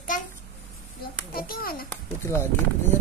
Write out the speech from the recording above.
Kan loh, tadi mana? Putih lagi, putihnya.